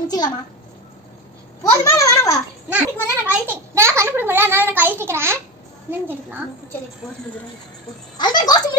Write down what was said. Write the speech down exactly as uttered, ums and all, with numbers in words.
வச்சுக்கலாமா? போதுமா இல்ல வேணாமா? நான் அதுக்கு வந்து நான் கழட்டி நான் கண்டுபிடிக்க முடியல, அதனால நான் கழட்டிக்கிறேன். என்னன்னு கேட்டுக்கலாம். சரி, அது போய் கோஸ்ட்.